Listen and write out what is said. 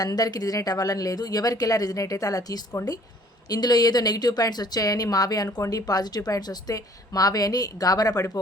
అందరికీ రిజనేట్ అవ్వాలని లేదు. ఎవరికి ఎలా రిజనేట్ అయితే అలా తీసుకోండి. ఇందులో ఏదో నెగిటివ్ పాయింట్స్ వచ్చాయని మావే అనుకోండి, పాజిటివ్ పాయింట్స్ వస్తే మావే అని గాబరా పడిపో.